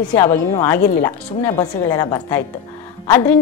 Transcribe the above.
ಆವಾಗ ಇನ್ನೂ ಆಗಿರಲಿಲ್ಲ, ಸುಮ್ಮನೆ ಬಸ್ಸುಗಳೆಲ್ಲ ಬರ್ತಾಯಿತ್ತು. ಅದರಿಂದ.